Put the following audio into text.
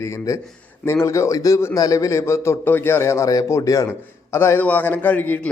നിങ്ങൾക്ക് ഇത് നിലവിൽ ഇപ്പോൾ തൊട്ട് നോക്കിയാൽ അറിയാം, നിറയെ പൊടിയാണ്. അതായത് വാഹനം കഴുകിയിട്ടില്ല.